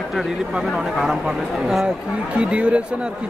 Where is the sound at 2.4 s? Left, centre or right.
Centre.